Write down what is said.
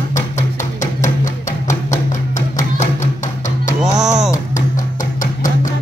Wow.